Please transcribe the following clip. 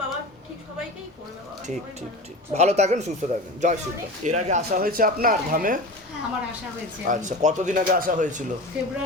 বাবা ঠিক সবাইকেই করবে বাবা। ঠিক ঠিক ঠিক। ভালো থাকেন, সুস্থ থাকেন। জয় শিব। এর আগে আসা হয়েছে আপনার ধামে? আমার আসা হয়েছে। আচ্ছা, কতদিন আগে আসা হয়েছিল? ফেব্রুয়ারি।